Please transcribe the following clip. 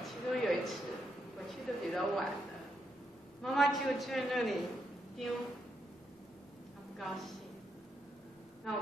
其中有一次，我去的比较晚了，妈妈就在那里丢，她不高兴。那我。